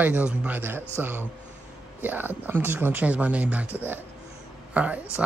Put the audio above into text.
Knows me by that. So yeah, I'm just gonna change my name back to that. All right, so.